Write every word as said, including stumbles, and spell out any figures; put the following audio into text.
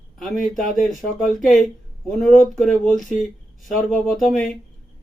আমি তাদের সকলকেই অনুরোধ করে বলছি, সর্বপ্রথমে।